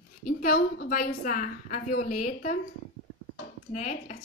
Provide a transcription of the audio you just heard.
Então, vai usar a violeta, né?